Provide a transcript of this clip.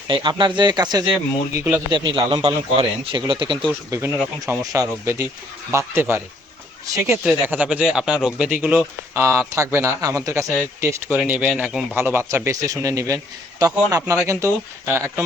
এই আপনার যে কাছে যে মুরগিগুলো যদি আপনি লালন পালন করেন, সেগুলোতে কিন্তু বিভিন্ন রকম সমস্যা, রোগ ব্যাধি বাড়তে পারে। সেক্ষেত্রে দেখা যাবে যে আপনার রোগ ব্যাধিগুলো থাকবে না। আমাদের কাছে টেস্ট করে নেবেন, একদম ভালো বাচ্চা বেছে শুনে নেবেন, তখন আপনারা কিন্তু একদম।